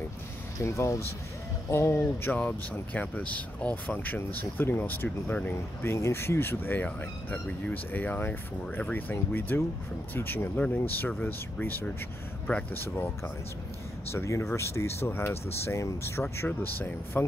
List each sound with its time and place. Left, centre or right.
0.6 s speech: left
2.3 s speech: left
12.7 s speech: left
14.1 s speech: left
16.4 s speech: left